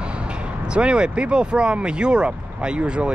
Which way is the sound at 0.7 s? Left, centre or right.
Centre.